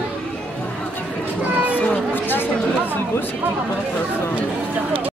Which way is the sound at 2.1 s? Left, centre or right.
Left.